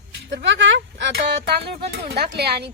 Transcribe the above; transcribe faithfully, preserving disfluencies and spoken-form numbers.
तर बघा, आता तांदूळ पण धुवून टाकले आणि.